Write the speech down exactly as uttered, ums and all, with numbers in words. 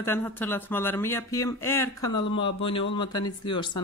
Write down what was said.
Hatırlatmalarımı yapayım. Eğer kanalıma abone olmadan izliyorsanız